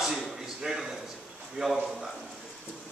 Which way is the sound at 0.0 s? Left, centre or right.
Centre.